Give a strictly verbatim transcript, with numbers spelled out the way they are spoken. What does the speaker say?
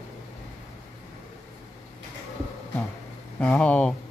啊，然后。